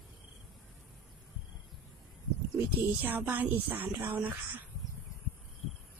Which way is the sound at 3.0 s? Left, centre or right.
Right.